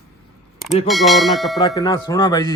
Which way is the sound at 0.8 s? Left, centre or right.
Centre.